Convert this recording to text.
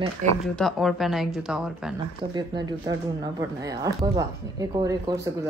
एक जूता और पहना, एक जूता और पहना, तो अभी अपना जूता ढूंढना पड़ना है यार। कोई बात नहीं, एक और एक और से गुजार।